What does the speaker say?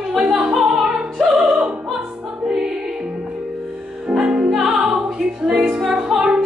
With a harp to what's the thing? And now he plays where harps.